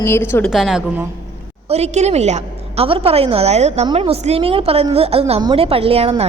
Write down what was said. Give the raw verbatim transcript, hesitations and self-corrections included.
അംഗീകരിച്ചു കൊടുക്കാനാകുമോ? ഒരിക്കലുമില്ല. അവർ പറയുന്നു, അതായത് നമ്മൾ മുസ്ലിമീങ്ങൾ പറയുന്നത് അത് നമ്മുടെ പള്ളിയാണെന്നാണ്.